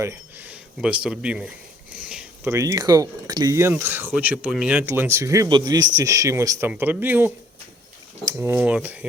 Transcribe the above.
Без турбіни. Приїхав клієнт, хоче поміняти ланцюги, бо 200 з чимось там пробігу. От. І